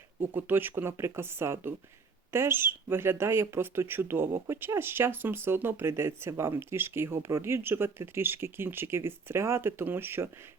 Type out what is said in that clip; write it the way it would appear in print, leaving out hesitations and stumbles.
у куточку, наприклад, саду. Теж виглядає просто чудово, хоча з часом все одно прийдеться вам трішки його проріджувати, трішки кінчики відстригати, тому що